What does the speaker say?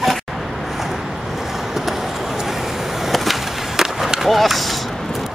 おし。